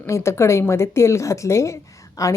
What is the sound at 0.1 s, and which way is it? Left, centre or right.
A woman's voice, left.